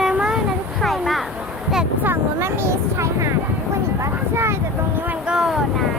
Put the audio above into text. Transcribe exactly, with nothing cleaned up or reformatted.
มากนะทุกคน ถ่ายปะแต่ฝั่งนู้นมันมีชายหาดอะทุกคนเห็นปะใช่แต่ตรงนี้มันก็น้